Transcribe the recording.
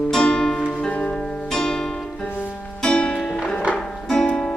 (no speech)